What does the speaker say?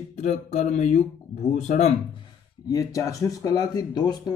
चित्रकर्मयुग भूषणम, ये चाक्षुष कला थी। दोस्तों।